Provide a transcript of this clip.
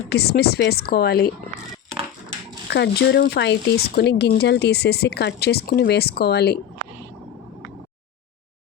కిస్మిస్ వేసుకోవాలి. ఖర్జూరం 5 తీసుకుని గింజలు తీసేసి కట్ చేసుకుని వేసుకోవాలి.